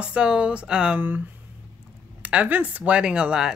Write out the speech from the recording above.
Also, I've been sweating a lot.